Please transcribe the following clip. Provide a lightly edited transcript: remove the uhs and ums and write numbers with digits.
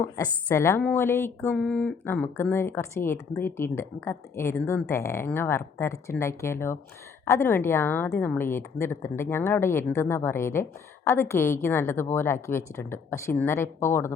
അസ്സലാമു അലൈക്കും. നമുക്കിന്ന് കുറച്ച് എരുന്ത് കിട്ടിയിട്ടുണ്ട്. നമുക്ക് എരുന്തും തേങ്ങ വറുത്തരച്ചുണ്ടാക്കിയാലോ? അതിനുവേണ്ടി ആദ്യം നമ്മൾ എരുന്തെടുത്തിട്ടുണ്ട്. ഞങ്ങളവിടെ എരുന്തെന്നാണ് പറയൽ. അത് കേക്ക് നല്ലതുപോലെ ആക്കി വെച്ചിട്ടുണ്ട്. പക്ഷെ ഇന്നലെ ഇപ്പോൾ കൊടുന്ന്.